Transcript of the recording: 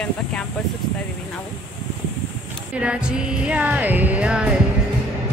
ಅಂತ ಕ್ಯಾಂಪಸ್ ಸುತ್ತಾ ಇದೀವಿ ನಾವು.